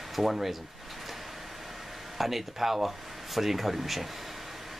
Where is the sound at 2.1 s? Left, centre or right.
Centre.